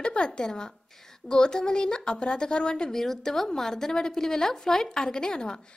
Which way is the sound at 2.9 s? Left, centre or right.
Centre.